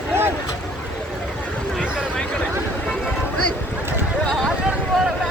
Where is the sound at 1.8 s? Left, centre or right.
Centre.